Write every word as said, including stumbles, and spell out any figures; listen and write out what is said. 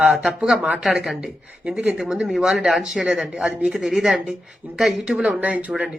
తప్పుగా మాట్లాడకండి. ఎందుకు ఇంతకుముందు మీ వాళ్ళు డాన్స్ చేయలేదండి, అది మీకు తెలియదా అండి? ఇంకా యూట్యూబ్లో ఉన్నాయని చూడండి.